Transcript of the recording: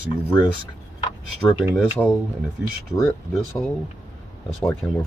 You risk stripping this hole, and if you strip this hole, that's why Kenworth